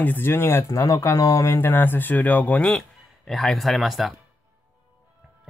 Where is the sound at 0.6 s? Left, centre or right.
Left.